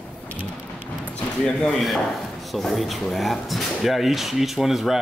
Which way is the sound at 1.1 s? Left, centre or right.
Centre.